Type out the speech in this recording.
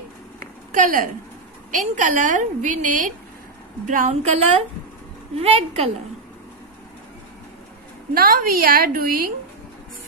Color. In color we need brown color, red color. Now we are doing